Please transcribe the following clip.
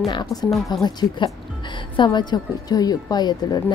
Aku seneng banget juga sama Joyukwa ya dulur.